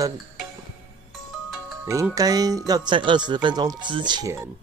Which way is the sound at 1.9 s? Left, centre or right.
Centre.